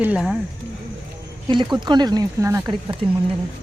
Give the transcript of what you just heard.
ಇಲ್ಲ, ಇಲ್ಲಿ ಕುತ್ಕೊಂಡಿರು ನೀವು, ನಾನು ಆ ಕಡೆಗೆ ಬರ್ತೀನಿ ಮುಂದೆ.